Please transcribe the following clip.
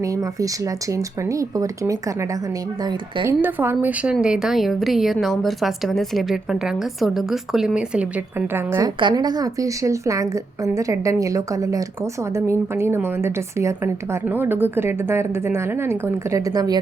Name அஃபிஷியலாக change பண்ணி இப்போ வரைக்குமே கர்நாடகா நேம் தான் இருக்குது. இந்த ஃபார்மேஷன் டே தான் every year November 1 வந்து செலிப்ரேட் பண்ணுறாங்க. ஸோ டுகு ஸ்கூலுமே செலிப்ரேட் பண்ணுறாங்க. கர்நாடகா அஃபிஷியல் ஃப்ளாக் வந்து red and yellow கலரில் இருக்கும். ஸோ அதை மீன் பண்ணி நம்ம வந்து ட்ரெஸ் வியர் பண்ணிட்டு வரணும். டுகுக்கு ரெட் தான் இருந்ததுனால நான் இன்றைக்கி உனக்கு ரெட் தான் வியர்.